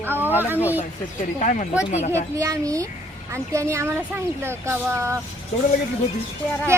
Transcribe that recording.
मालक जो अहो, आम्ही होता शेतकरी काय म्हणलं तुम्हाला काय? पोती घेतली आम्ही आणि त्यांनी आम्हाला सांगितलं का बा केवढ्याला घेतली होती?